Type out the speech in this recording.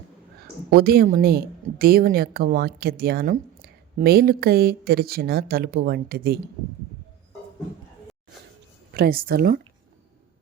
ఉదయమునే దేవుని యొక్క వాక్య ధ్యానం మేలుకై తెరిచిన తలుపు వంటిది. Praise the Lord.